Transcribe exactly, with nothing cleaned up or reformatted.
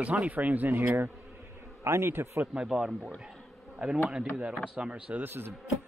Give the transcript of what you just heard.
There's honey frames in here. I need to flip my bottom board. I've been wanting to do that all summer, so this is a